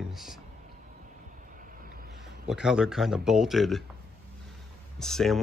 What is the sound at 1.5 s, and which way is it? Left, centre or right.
Vehicle, right.